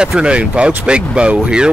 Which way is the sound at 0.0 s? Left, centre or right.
Centre.